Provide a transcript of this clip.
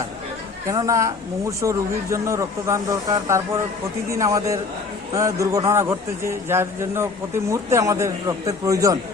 কেননা মুমূর্ষু রোগীর জন্য রক্তদান দরকার। তারপর প্রতিদিন আমাদের দুর্ঘটনা ঘটতেছে, যার জন্য প্রতি মুহূর্তে আমাদের রক্তের প্রয়োজন।